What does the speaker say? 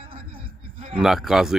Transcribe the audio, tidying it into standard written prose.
Наказуй.